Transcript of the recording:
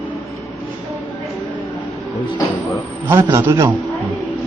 어디서 보는 거야? 화살표 다 뜨죠?